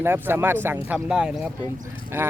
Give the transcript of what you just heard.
นะครับสามารถสั่งทำได้นะครับผม